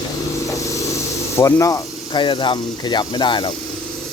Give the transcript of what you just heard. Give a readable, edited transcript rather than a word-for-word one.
ฝนเนาะใครจะทำขยับไม่ได้หรอก